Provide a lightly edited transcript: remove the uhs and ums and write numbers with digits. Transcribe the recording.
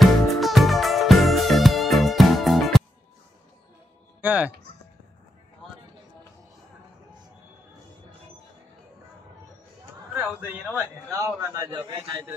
है। अरे।